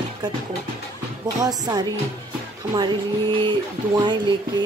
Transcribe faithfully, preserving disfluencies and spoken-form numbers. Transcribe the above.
बरकत को, बहुत सारी हमारे लिए दुआएं लेके।